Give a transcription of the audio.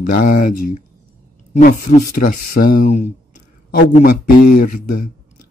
Uma frustração, alguma perda.